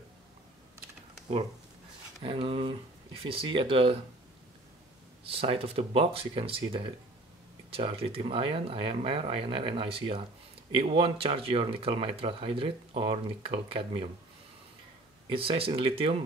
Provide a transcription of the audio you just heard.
Work. And if you see at the side of the box, you can see that it charges lithium ion, IMR, INR, and ICR. It won't charge your nickel nitrate hydride or nickel cadmium. It says in lithium,